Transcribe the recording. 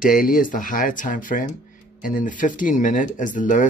Daily as the higher time frame, and then the 15-minute as the lower